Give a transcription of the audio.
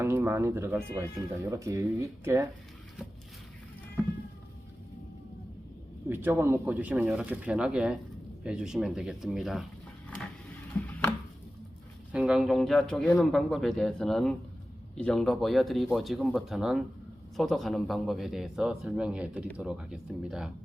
양이 많이 들어갈 수가 있습니다. 이렇게 여유있게 위쪽을 묶어 주시면 이렇게 편하게 해주시면 되겠습니다. 생강종자 쪼개는 방법에 대해서는 이 정도 보여드리고 지금부터는 소독하는 방법에 대해서 설명해 드리도록 하겠습니다.